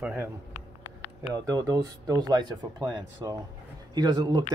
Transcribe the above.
For him. You know, those lights are for plants, so he doesn't look